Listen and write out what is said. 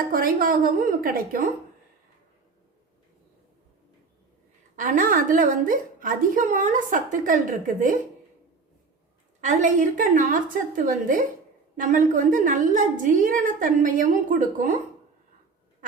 குறைவாகவும் கிடைக்கும். ஆனால் அதில் வந்து அதிகமான சத்துக்கள் இருக்குது. அதில் இருக்க நார்ச்சத்து வந்து நம்மளுக்கு வந்து நல்ல ஜீரணத்தன்மையவும் கொடுக்கும்.